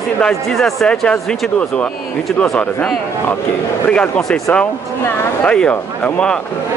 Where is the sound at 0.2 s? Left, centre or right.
Centre.